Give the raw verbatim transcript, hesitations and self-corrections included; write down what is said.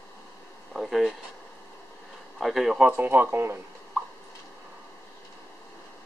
还可以，还可以有画中画功能。